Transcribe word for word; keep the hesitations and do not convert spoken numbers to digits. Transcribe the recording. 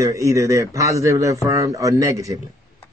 Either they're positively affirmed or negatively.